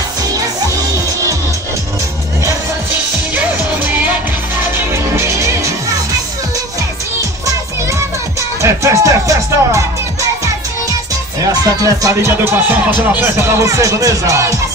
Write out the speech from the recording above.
É festa, é festa! É a Secretaria de Educação fazendo a festa pra você, beleza?